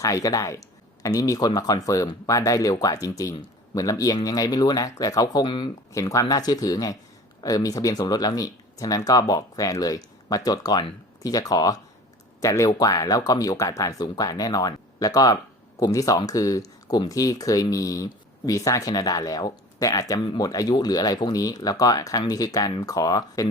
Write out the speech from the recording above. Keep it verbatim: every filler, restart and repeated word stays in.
ทยก็ได้ อันนี้มีคนมา confirm ว่าได้เร็วกว่าจริง ๆ เหมือนลำเอียงยังไงไม่รู้นะ แต่เขาคงเห็นความน่าเชื่อถือไง เออมีทะเบียนสมรสแล้วนี่ ฉะนั้นก็บอกแฟนเลย มาจดก่อนที่จะขอ จะเร็วกว่า แล้วก็มีโอกาสผ่านสูงกว่าแน่นอน แล้วก็กลุ่มที่ สอง คือกลุ่มที่เคยมีวีซ่าแคนาดาแล้ว แต่อาจจะหมดอายุหรืออะไรพวกนี้ แล้วก็ครั้งนี้คือการขอเป็น